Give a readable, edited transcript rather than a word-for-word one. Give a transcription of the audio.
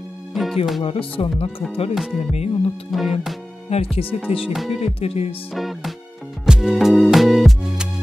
Videoları sonuna kadar izlemeyi unutmayın. Herkese teşekkür ederiz.